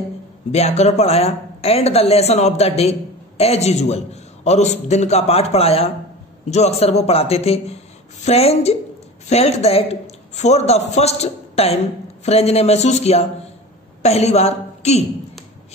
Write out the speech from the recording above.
व्याकरण पढ़ाया। And the lesson of the day as usual, और उस दिन का पाठ पढ़ाया जो अक्सर वो पढ़ाते थे। Franz felt that for the first time, Franz ने महसूस किया पहली बार कि।